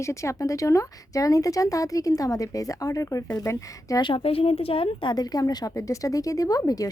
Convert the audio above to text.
এসেছি আপনাদের জন্য। যারা নিতে চান তাড়াতাড়ি কিন্তু আমাদের পেজে অর্ডার করে ফেলবেন। যারা শপে এসে নিতে চান তাদেরকে আমরা শপের অ্যাড্রেসটা দেখিয়ে দেবো ভিডিও।